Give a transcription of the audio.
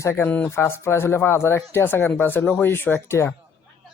First prize হলো 5001 টিয়া, second prize হলো 2501 টিয়া।